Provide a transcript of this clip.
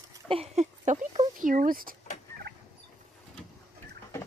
Don't be confused.